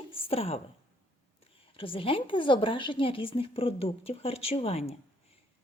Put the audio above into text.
Страви. Розгляньте зображення різних продуктів харчування.